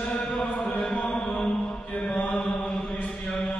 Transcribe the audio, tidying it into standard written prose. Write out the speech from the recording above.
Προστρεμόντων και πάντων των χριστιανών.